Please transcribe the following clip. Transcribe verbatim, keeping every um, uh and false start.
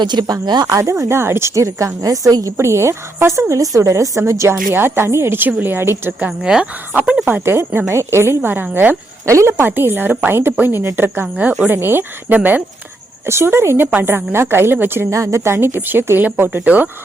வச்சிருப்பாங்க, அதை வந்து அடிச்சுட்டு இருக்காங்க. ஸோ இப்படியே பசங்களும் சுடரும் செம ஜாலியாக தண்ணி அடிச்சு விளையாடிட்டு இருக்காங்க. அப்படின்னு பார்த்து நம்ம எழில் வராங்க. எழில பார்த்து எல்லாரும் பயந்து போய் நின்றுட்டு இருக்காங்க. உடனே நம்ம சுடர் என்ன பண்றாங்கன்னா, கையில வச்சிருந்த அந்த தண்ணி டிப்ஸை கீழே போட்டுட்டு.